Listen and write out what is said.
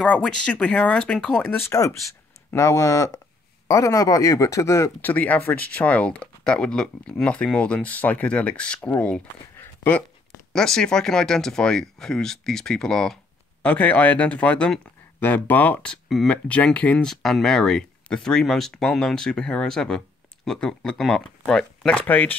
Out which superhero has been caught in the scopes. Now, I don't know about you, but to the average child, that would look nothing more than psychedelic scrawl. But let's see if I can identify who these people are. Okay, I identified them. They're Bart, Jenkins, and Mary, the three most well-known superheroes ever. Look them up. Right, next page.